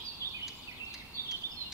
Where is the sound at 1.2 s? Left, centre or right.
Right.